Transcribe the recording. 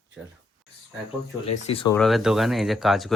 চলো দেখো চলে এসেছি সৌরভের দোকানে, এই যে কাজ।